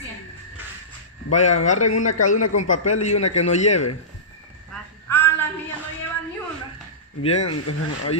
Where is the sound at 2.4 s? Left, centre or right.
Left.